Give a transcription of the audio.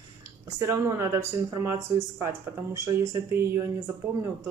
Все равно надо всю информацию искать, потому что если ты ее не запомнил, то